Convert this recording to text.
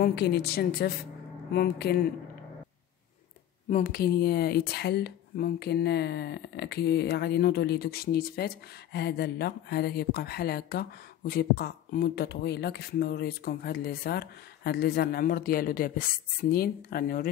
ممكن يتشنتف، ممكن يتحل، ممكن كي غادي ينوضوا ليه دوك الشنيتفات. هذا لا، هذا كيبقى بحال هكا وتيبقى مده طويلة كيف ما وريتكم في هاد ليزار. هاد ليزار العمر ديالو دابا 6 سنين، راني.